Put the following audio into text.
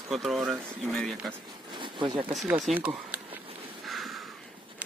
4 horas y media casi. Pues ya casi las 5.